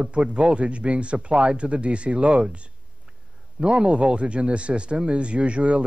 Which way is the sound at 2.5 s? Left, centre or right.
Right.